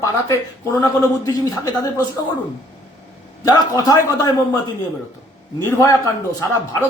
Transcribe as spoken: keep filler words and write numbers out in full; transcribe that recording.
পাড়াতে কোনো না কোনো বুদ্ধিজীবী থাকে, তাদের প্রশ্ন করুন। যারা কথায় কথায় মোমবাতি নিয়ে বেরোতো, নির্ভয়া কাণ্ড সারা ভারত।